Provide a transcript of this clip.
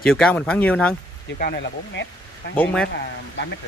Chiều cao mình khoảng nhiêu anh Hân? Chiều cao này là 4 m. 4 m. 3,5 m.